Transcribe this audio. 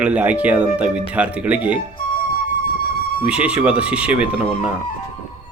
ಆಯ್ಕೆಯಾದಂಥ ವಿದ್ಯಾರ್ಥಿಗಳಿಗೆ ವಿಶೇಷವಾದ ಶಿಷ್ಯ ವೇತನವನ್ನು.